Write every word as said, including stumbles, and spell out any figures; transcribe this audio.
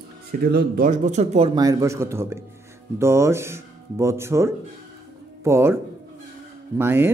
সেটি হলো দশ বছর পর মায়ের বয়স কত হবে। দশ বছর পর মায়ের।